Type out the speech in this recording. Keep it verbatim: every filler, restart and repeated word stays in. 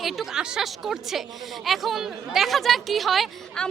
এটুক আশ্বাস করছে। এখন দেখা যাক কি হয়।